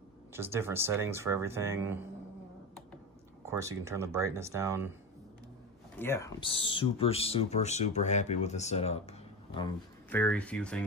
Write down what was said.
Just different settings for everything. Of course, you can turn the brightness down. Yeah, I'm super, super, super happy with the setup. Very few things.